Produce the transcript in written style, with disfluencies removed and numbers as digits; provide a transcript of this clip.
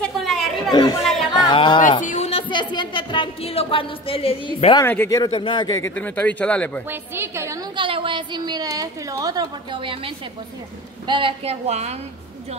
Con la de arriba, no con la de abajo. Ah. Pues si uno se siente tranquilo cuando usted le dice. Espérame, que quiero terminar, que termine esta bicha, dale pues. Pues sí, que yo nunca le voy a decir, mire esto y lo otro, porque obviamente, pues sí. Pero es que Juan, yo